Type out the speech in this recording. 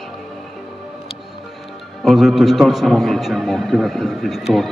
Az ötös startszámú Mécs Emma következik és Tóth.